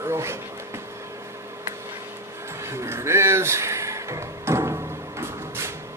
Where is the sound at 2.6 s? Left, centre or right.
Right.